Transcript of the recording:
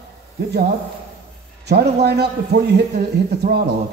Good job. Try to line up before you hit the throttle.